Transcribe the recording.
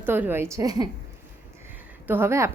જ હોય છે. તો હવે.